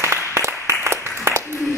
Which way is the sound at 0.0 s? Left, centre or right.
Right.